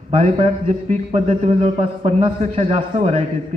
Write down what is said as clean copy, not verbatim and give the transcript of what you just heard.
बारीपाड्यात जे पीक पद्धतीमध्ये जवळपास 50पेक्षा जास्त व्हरायटी आहेत.